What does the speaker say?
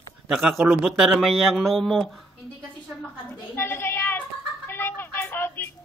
Nakakulubot na naman yung noo mo. Hindi kasi siya makadate. Talaga yan. Ano yan? Oh, dito.